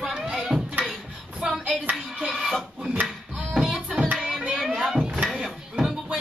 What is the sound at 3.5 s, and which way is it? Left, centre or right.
Music, centre.